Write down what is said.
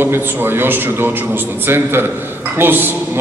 A još će doći, odnosno centar, plus.